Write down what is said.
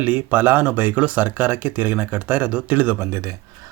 ಫಲಾನುಭವಿಗಳು ಸರ್ಕಾರಕ್ಕೆ ತೆರಿಗೆನ ಕಟ್ತಾ ಇರೋದು ತಿಳಿದು ಬಂದಿದೆ.